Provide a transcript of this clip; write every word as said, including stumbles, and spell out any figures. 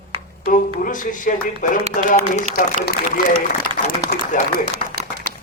तो गुरु शिष्याची परंपरा मी स्थापन केली आहे आणि ती चालू आहे.